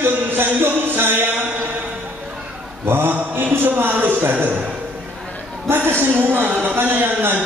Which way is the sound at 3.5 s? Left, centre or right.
Right.